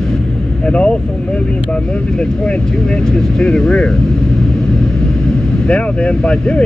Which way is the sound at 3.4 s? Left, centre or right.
Centre.